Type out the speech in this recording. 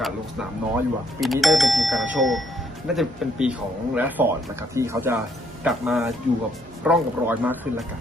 าสลงสนามน้อยอยู่อะปีนี้น่าจะเป็นปีการ์นาโชน่าจะเป็นปีของแรชฟอร์ดนะครับที่เขาจะกลับมาอยู่กับร่องกับรอยมากขึ้นแล้วกัน